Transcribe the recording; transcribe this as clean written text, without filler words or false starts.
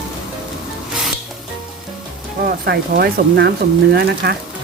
ก็ใส่พอให้สมน้ำสมเนื้อนะคะ